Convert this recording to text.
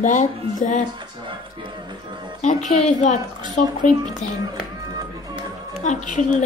Bad that actually is like so creepy then. Actually.